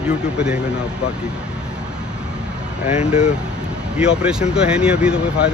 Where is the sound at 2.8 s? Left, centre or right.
Left.